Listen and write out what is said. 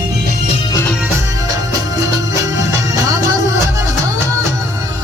હા, મારું.